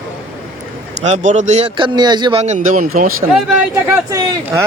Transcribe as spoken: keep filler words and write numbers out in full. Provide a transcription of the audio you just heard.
হ্যাঁ, বড় দেখি একখান নিয়ে এসে ভাঙেন, দেবেন, সমস্যা নেই। ভাই দেখাচ্ছি। হ্যাঁ।